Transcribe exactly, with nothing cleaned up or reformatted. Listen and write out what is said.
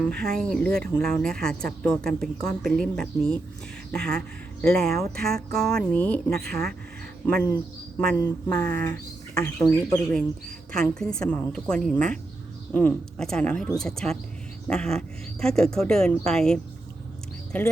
ำให้เลือดของเราเนี่ยค่ะจับตัวกันเป็นก้อนเป็นลิ่มแบบนี้นะคะ แล้วถ้าก้อนนี้นะคะ มันมันมาอ่ะตรงนี้บริเวณทางขึ้นสมองทุกคนเห็นไหม อืมอาจารย์เอาให้ดูชัดๆนะคะ ถ้าเกิดเขาเดินไป ถ้าเลือด